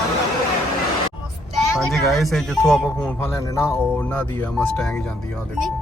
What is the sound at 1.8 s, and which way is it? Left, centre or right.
Speech, centre.